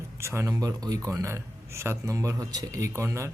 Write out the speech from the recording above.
6 নম্বর ওই কর্নার, 7 নম্বর হচ্ছে এই কর্নার।